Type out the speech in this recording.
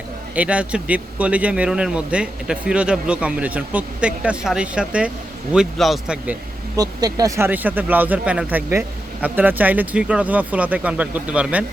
এটা হচ্ছে ডিপ কলিজা মেরুনের মধ্যে, এটা ফিরোজা ব্লু কম্বিনেশন। প্রত্যেকটা শাড়ির সাথে উইথ ব্লাউজ থাকবে, প্রত্যেকটা শাড়ির সাথে ব্লাউজের প্যানেল থাকবে। আপনারা চাইলে থ্রি কোয়ার্টার অথবা ফুল হাতে কনভার্ট করতে পারবেন।